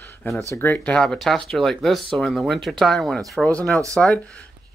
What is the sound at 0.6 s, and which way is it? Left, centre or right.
Speech, left.